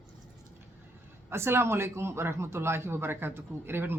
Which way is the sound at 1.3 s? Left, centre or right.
Right.